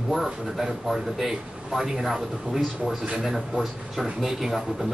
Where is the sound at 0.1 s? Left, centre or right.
Centre.